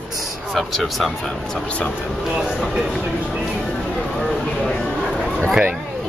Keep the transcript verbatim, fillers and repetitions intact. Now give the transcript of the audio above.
It's up to something. It's up to something. Okay.